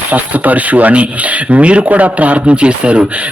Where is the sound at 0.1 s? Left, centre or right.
Right.